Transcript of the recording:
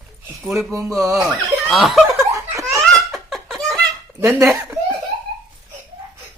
സ്കൂളിൽ പോകുമ്പോ ഇതെന്തേ?